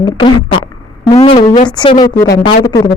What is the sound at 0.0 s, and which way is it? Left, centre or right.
Speech, centre.